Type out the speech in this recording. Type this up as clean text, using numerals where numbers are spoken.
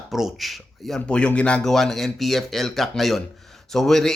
Approach. Yan po yung ginagawa ng NTF-ELCAC ngayon. So we